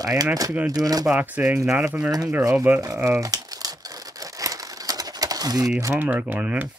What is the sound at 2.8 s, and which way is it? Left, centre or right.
Crumpling, right.